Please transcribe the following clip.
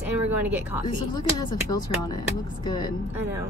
And we're going to get coffee. This looks like it has a filter on it. It looks good. I know.